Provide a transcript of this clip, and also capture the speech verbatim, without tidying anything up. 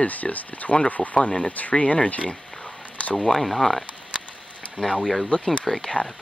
Is just, it's wonderful fun and it's free energy. So why not? Now we are looking for a caterpillar.